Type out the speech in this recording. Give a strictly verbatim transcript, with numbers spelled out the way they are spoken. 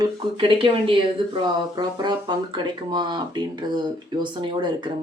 கிடைக்க வேண்டிய இது ப்ரா ப்ராப்பராக பங்கு கிடைக்குமா அப்படின்றது யோசனையோடு இருக்கிற.